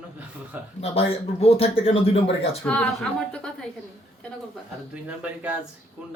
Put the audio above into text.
না ভাই, আপনার বউ থাকতে কেন দুই নম্বরে কাজ করবেন আসলে? হ্যাঁ, আমার তো কথা এখানে কেন করবা? আর দুই নাম্বারের কাজ কোন?